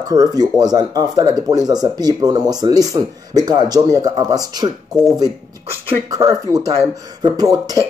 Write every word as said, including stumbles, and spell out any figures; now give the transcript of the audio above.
Curfew hours, and after that the police say people must listen because Jamaica have a strict COVID, strict curfew time to protect.